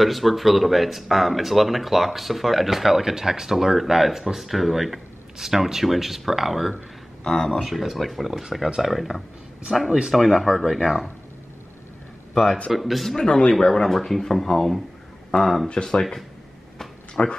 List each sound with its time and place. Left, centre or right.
0.0 s speech: centre
7.3 s speech: left
7.6 s speech: centre
9.7 s speech: centre
10.1 s speech: centre
12.7 s speech: centre
13.2 s speech: centre
13.6 s speech: centre
15.7 s speech: left
17.1 s speech: left